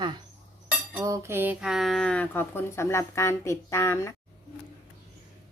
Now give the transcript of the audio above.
โอเคค่ะ ขอบคุณสำหรับการติดตามนะ